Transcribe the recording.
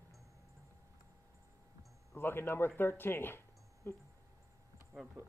Look at number 13. We're gonna put.